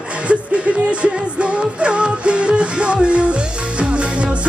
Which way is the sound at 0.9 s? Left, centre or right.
Right.